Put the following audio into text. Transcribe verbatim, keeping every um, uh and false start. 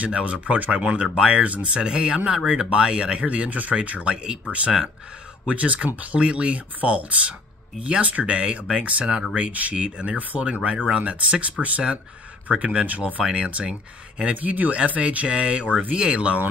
That was approached by one of their buyers and said, hey, I'm not ready to buy yet. I hear the interest rates are like eight percent, which is completely false. Yesterday, a bank sent out a rate sheet and they're floating right around that six percent for conventional financing. And if you do F H A or a V A loan,